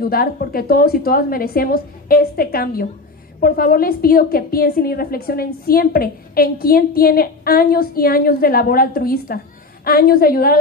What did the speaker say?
Ayudar, porque todos y todas merecemos este cambio. Por favor, les pido que piensen y reflexionen siempre en quién tiene años y años de labor altruista, años de ayudar a